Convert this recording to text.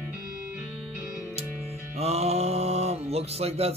Looks like that's